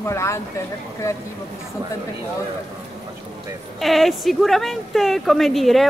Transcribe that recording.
Stimolante, creativo, che ci sono tante cose. È sicuramente, come dire,